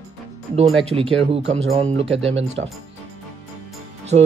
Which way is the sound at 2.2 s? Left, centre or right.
Right.